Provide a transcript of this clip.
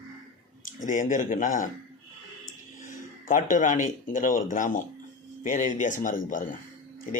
இது எங்கே இருக்குன்னா காட்டுராணிங்கிற ஒரு கிராமம். பேரே வித்தியாசமாக இருக்குது பாருங்கள். இது.